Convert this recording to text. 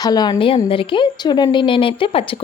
Hello అండి అందరికీ. చూడండి, నేనైతే పచ్చి